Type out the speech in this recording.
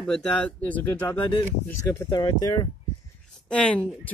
But that is a good job that I did. I'm just gonna put that right there. And to